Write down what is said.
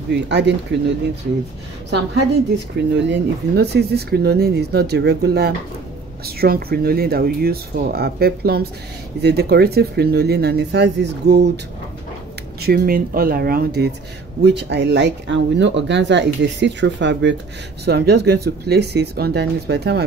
Be adding crinoline to it. So I'm adding this crinoline. If you notice, this crinoline is not the regular strong crinoline that we use for our peplums. It's a decorative crinoline and it has this gold trimming all around it, which I like. And we know organza is a see-through fabric, so I'm just going to place it underneath. By the time I